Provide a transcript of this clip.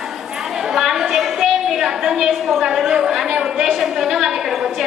వాళ్ళు చెప్తే మీరు అర్థం చేసుకోగలరు అనే ఉద్దేశంతోనే వాళ్ళు ఇక్కడికి వచ్చారు.